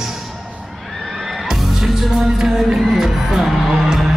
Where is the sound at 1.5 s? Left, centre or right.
Centre.